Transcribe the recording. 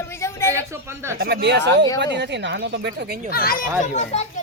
115. તમે બે છો, ઉપાધિ નથી. નાનો તો બેઠો કેંજો. આ રહ્યો.